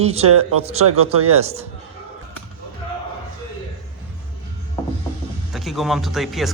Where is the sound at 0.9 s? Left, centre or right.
Right.